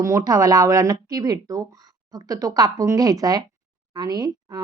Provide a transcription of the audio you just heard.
मोठावाला आवळा नक्की भेटतो, फक्त तो कापून घ्यायचा आहे आणि.